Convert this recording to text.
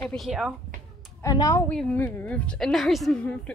Over here. And now we've moved, and now he's moved.